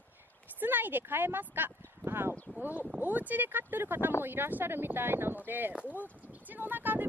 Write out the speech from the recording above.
室内で飼えますか？お家で飼ってる方もいらっしゃるみたいなので、お家の中で